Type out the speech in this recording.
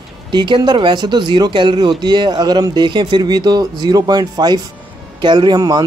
T के अंदर वैसे तो 0 कैलोरी होती है, अगर हम देखें फिर भी तो 0.5 कैलोरी हम मान।